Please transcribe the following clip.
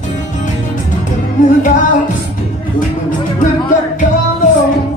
Me vas, me.